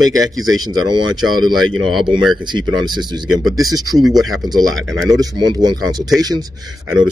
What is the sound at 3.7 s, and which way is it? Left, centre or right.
Speech, centre.